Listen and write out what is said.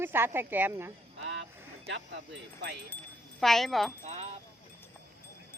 คือสัตว์แท้แกมนะ ครับ มันจับครับเลย ไฟ ไฟบ่ ครับ